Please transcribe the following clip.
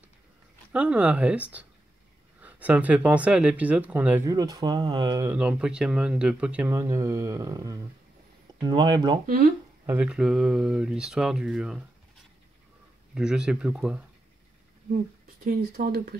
Un Marest. Ça me fait penser à l'épisode qu'on a vu l'autre fois dans Pokémon, de Pokémon Noir et Blanc, avec l'histoire du je sais plus quoi. C'était une histoire de poisson.